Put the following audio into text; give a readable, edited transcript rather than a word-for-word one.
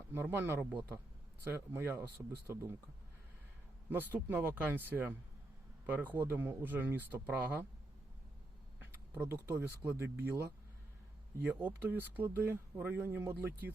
Нормальна робота. Це моя особиста думка. Наступна вакансія. Переходимо уже в місто Прага. Продуктові склади Біла. Є оптові склади в районі Модлетіц.